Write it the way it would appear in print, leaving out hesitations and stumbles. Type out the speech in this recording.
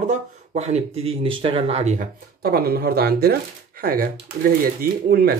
وهنبتدي نشتغل عليها. طبعا النهارده عندنا حاجة اللي هي الدقيق والملح.